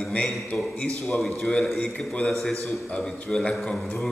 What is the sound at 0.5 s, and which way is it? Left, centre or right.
Speech, left.